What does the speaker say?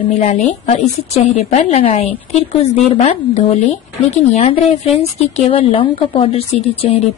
मिला ले और इसे चेहरे पर लगाएं। फिर कुछ देर बाद धो ले। लेकिन याद रहे फ्रेंड्स कि केवल लौंग का पाउडर सीधे चेहरे।